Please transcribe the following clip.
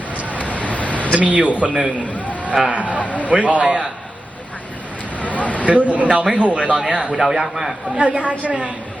จะมีอยู่คนหนึ่ง เฮ้ยใครอ่ะ คือผมเดาไม่ถูกเลยตอนเนี้ย กูเดายากมากคนนี้ เดายากใช่ไหมคะ